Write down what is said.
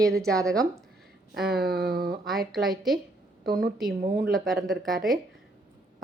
ஜாதகம். 1993இல் பிறந்திருக்காரு.